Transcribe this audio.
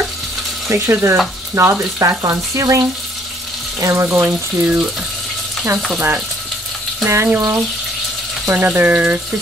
Make sure the knob is back on sealing, and we're going to cancel that manual for another